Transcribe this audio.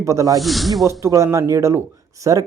ಬದಲಾಗಿ ಈ ವಸ್ತುಗಳನ್ನು ನೀಡಲು.